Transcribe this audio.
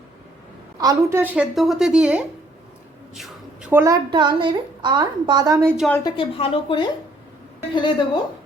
আলুটা সেদ্ধ হতে দিয়ে ছোলার ডালের আর বাদামের জলটাকে ভালো করে ফেলে দেব।